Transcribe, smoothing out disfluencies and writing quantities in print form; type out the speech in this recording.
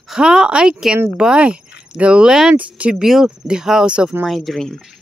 How I can buy the land to build the house of my dream.